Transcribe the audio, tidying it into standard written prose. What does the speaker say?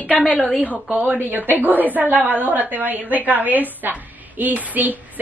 Chica me lo dijo, Connie, yo tengo de esa lavadora, te va a ir de cabeza. Y sí,